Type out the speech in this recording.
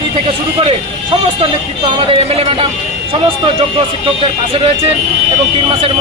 থেকে শুরু করে সমস্ত নেতৃত্ব, আমাদের এমএলএ ম্যাডাম সমস্ত যোগ্য শিক্ষকদের পাশে রয়েছেন এবং 3 মাসের।